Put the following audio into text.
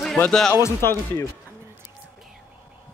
But I wasn't talking to you. I'm gonna take some candy.